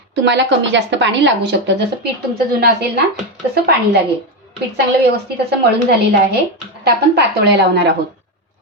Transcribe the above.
तुम्हाला कमी जास्त पाणी लागू शकतं, जसं पीठ तुमचं जुनं असेल ना तसं पाणी लागेल. पीठ चांगलं व्यवस्थित असं मळून झालेलं आहे. आता आपण पातोळ्या लावणार आहोत.